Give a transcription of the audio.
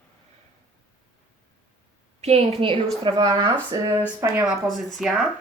Pięknie ilustrowana, wspaniała pozycja.